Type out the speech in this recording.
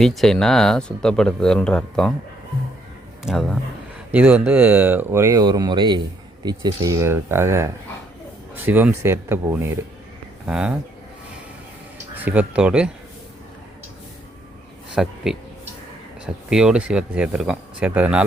தீட்சைனா சுத்தப்படுத்துதல்ன்ற அர்த்தம். அதுதான். இது வந்து ஒரே ஒரு முறை தீட்சை செய்வதற்காக சிவம் சேர்த்த பூநீர். சிவத்தோடு சக்தி, சக்தியோடு சிவத்தை சேர்த்துருக்கோம். சேர்த்ததுனால.